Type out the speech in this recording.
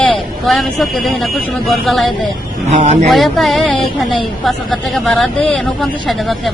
কয় আমি চোখে দেখি না, কোন সময় ঘর জ্বালায় দেয়। ভয়ে এখানে 5,000 টাকা ভাড়া দেয়, 50-60 হাজার টাকা।